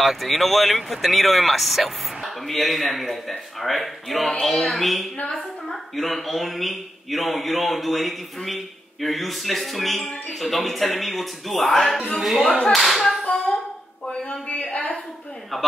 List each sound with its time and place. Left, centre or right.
0.0 s speech: centre
5.1 s a woman's voice: left
5.7 s speech: centre
12.7 s clapping: centre
13.2 s hands: left
14.3 s a sound: left